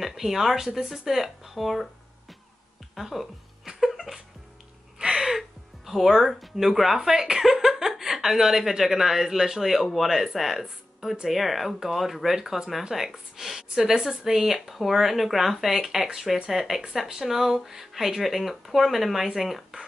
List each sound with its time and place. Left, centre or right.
0.0 s speech: centre
3.0 s speech: centre
3.6 s a sound: centre
4.9 s gasp: centre
5.2 s a woman's voice: centre